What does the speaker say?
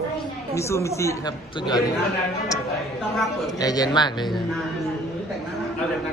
มิซูมิซิครับสุดยอดเลย ใจเย็นมากเลยนะ